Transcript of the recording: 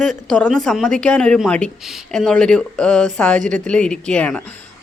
തുറന്ന് സമ്മതിക്കാനൊരു മടി എന്നുള്ളൊരു സാഹചര്യത്തിൽ ഇരിക്കുകയാണ്.